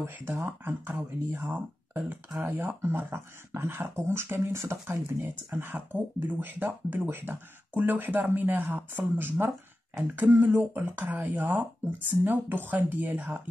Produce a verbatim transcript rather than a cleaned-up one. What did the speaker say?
وحده غنقراو عليها القراية مرة، ما نحرقوهمش كاملين في دقه البنات، غنحرقوا بالوحدة بالوحدة، كل وحده رميناها في المجمر غنكملوا القراية ونتسناو الدخان ديالها.